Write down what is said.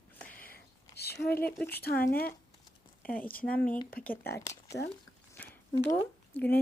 Şöyle 3 tane içinden minik paketler çıktı. Bu güneş